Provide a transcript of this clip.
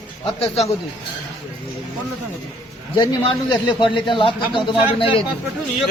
आत्ताच सांगतो, ज्यांनी मांडून घेतले खोडले त्यांना आत्ताच सांगतो, मांडून नाही घ्यायचे.